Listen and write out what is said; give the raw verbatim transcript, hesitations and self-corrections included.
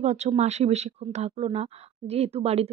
পাচ্ছ মাসি বেশিক্ষণ থাকলো না, যেহেতু বাড়িতে।